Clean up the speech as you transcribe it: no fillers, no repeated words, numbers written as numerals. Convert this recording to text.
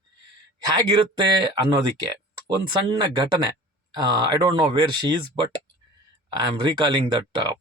ಹೇಗಿರುತ್ತೆ ಅನ್ನೋದಕ್ಕೆ ಒಂದು ಸಣ್ಣ ಘಟನೆ. I don't know where she is, but I am recalling that.